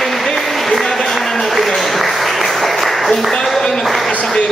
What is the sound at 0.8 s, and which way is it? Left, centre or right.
Music, centre.